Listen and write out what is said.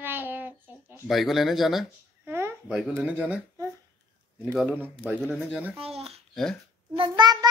भाई को लेने जाना है? भाई को लेने जाना है? निकालो ना, भाई को लेने जाना है?